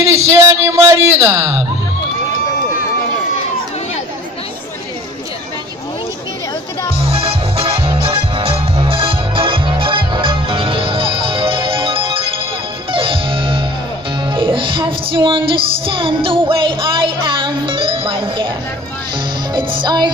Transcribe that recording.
Лисиани Марина. You have to understand the way I am, my dear. It's I.